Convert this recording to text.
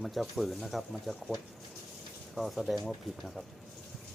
มันจะฝืนนะครับ มันจะคด ก็แสดงว่าผิดนะครับ